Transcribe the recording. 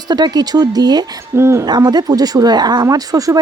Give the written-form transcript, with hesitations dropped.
কিছু দিয়ে আমাদের পুজো শুরু হয়। আর আমার শ্বশুরবাড়ি।